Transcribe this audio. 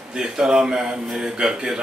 देखता रहा मैं मेरे घर के।